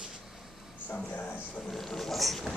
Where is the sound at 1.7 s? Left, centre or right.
Centre.